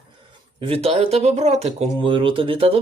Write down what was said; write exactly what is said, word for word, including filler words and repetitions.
Вітаю тебе, братику, миру тобі та добра.